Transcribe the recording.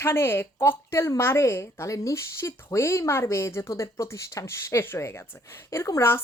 Cocktail মারে, তাহলে নিশ্চিত হয়েই মারবে যে তোদের প্রতিষ্ঠান শেষ হয়ে গেছে। এরকম।